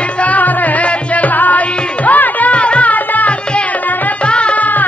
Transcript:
करे चलाई। राजा के दरबार।